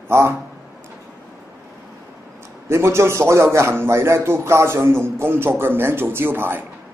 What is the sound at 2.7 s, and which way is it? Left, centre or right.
A man's voice, right.